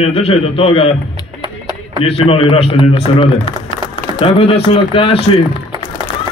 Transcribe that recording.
Ne drže do toga, nisu imali roštene da se rode. Tako da su laktaši.